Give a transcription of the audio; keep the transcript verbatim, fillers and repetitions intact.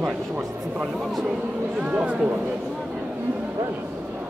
Знаете, что у вас центральный максимум и два в стороны. Правильно?